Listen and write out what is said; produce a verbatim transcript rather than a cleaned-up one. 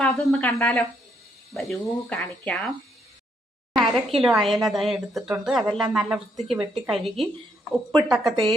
അതൊന്ന് കണ്ടാലോ? വരൂ, കാണിക്കാം. അര കിലോ അയല ദാ എടുത്തിട്ടുണ്ട്. അതെല്ലാം നല്ല വൃത്തിക്ക് വെട്ടി കഴുകി ഉപ്പിട്ടൊക്കെ.